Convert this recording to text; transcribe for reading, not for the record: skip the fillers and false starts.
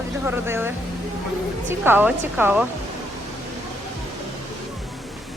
Відгородили. Цікаво, цікаво.